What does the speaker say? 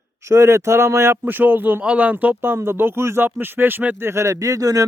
Şöyle tarama yapmış olduğum alan toplamda 965 metrekare bir dönüm.